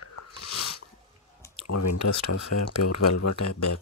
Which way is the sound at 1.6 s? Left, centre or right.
Left.